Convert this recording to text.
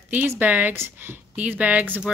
These bags. These bags were